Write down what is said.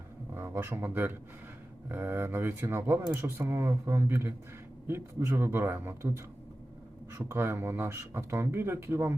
Вашу модель навігаційного обладнання, що встановлено в автомобілі. І тут вже вибираємо. Тут шукаємо наш автомобіль, який вам.